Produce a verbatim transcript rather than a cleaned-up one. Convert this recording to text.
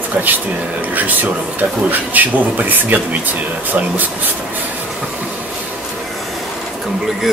В качестве режиссера, вот какое же, чего вы преследуете своим искусством? Complicated.